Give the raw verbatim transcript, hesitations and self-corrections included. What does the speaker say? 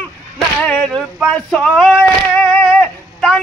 नहर पसोए।